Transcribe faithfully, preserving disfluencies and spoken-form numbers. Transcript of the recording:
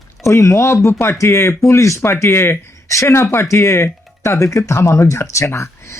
ওই মব পাঠিয়ে, পুলিশ পাঠিয়ে, সেনা পাঠিয়ে তাদেরকে থামানো যাচ্ছে না।